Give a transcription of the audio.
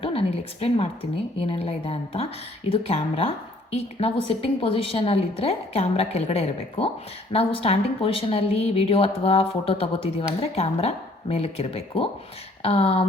ನಾನಿಲ್ಲಿ ಎಕ್ಸ್ಪ್ಲೇನ್ ಮಾಡ್ತೀನಿ ಏನೆಲ್ಲ ಇದೆ ಅಂತ. ಇದು ಕ್ಯಾಮ್ರಾ. ಈಗ ನಾವು ಸಿಟ್ಟಿಂಗ್ ಪೊಸಿಷನಲ್ಲಿದ್ದರೆ ಕ್ಯಾಮ್ರಾ ಕೆಳಗಡೆ ಇರಬೇಕು. ನಾವು ಸ್ಟ್ಯಾಂಡಿಂಗ್ ಪೊಸಿಷನಲ್ಲಿ ವಿಡಿಯೋ ಅಥವಾ ಫೋಟೋ ತಗೋತಿದ್ದೀವಿ ಅಂದರೆ ಕ್ಯಾಮ್ರಾ ಮೇಲಕ್ಕಿರಬೇಕು.